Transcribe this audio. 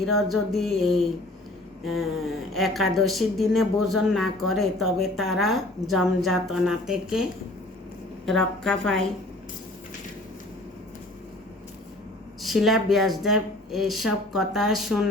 যদি এই একাদশীর দিনে ভোজন না করে তবে তারা যমযাতনা থেকে রক্ষা পায়। শিলা ব্যাসদেব এসব কথা শুনে।